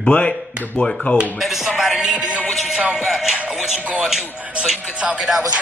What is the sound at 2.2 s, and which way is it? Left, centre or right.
Music, right.